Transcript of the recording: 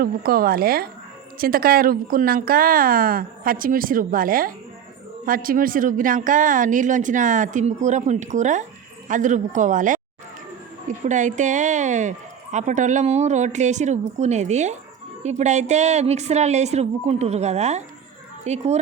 రుబ్బుకోవాలి. చింతకాయ రుబ్బుకున్నాక పచ్చిమిర్చి రుబ్బాలి. పచ్చిమిర్చి రుబ్బినాక నీళ్ళు వంచిన తిమ్మి కూర, పుంటి కూర అది రుబ్బుకోవాలి. ఇప్పుడైతే అప్పటోళ్ళము రోట్లో వేసి రుబ్బుకునేది. ఇప్పుడైతే మిక్సీలలో వేసి రుబ్బుకుంటుర్రు కదా. ఈ కూర.